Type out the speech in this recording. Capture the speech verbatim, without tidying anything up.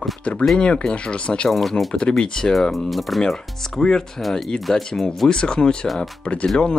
К употреблению, конечно же, сначала нужно употребить, например, сквирт и дать ему высохнуть определенно.